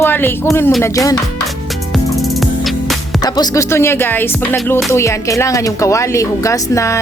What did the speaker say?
Kawali, kunin mo na dyan. Tapos gusto niya guys, pag nagluto yan, kailangan yung kawali, hugas na.